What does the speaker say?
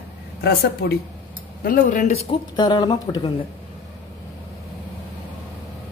ரசப்பொடி நல்ல ஒரு 2 ஸ்கூப் தாராளமாக போட்டுக்கோங்க.